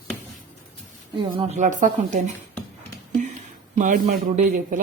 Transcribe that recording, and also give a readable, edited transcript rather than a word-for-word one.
ಅಯ್ಯೋ ನೋಡ್ರಿ, ಲಟ್ಸಾಕ್ ಹೊಂಟೇನೆ. ಮಾಡಿ ಮಾಡಿ ರೂಢಿ ಆಗೈತಲ್ಲ.